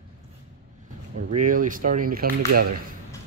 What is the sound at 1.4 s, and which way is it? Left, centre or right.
Speech, right.